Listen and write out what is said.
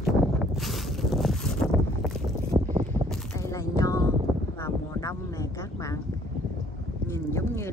Đây là nho vào mùa đông nè các bạn, nhìn giống như.